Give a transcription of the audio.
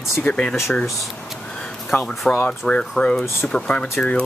Secret Banishers, Common Frogs, Rare Crows, Super Prime Material.